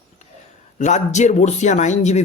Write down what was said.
রাজ্যের বর্ষিয়ান আইনজীবী।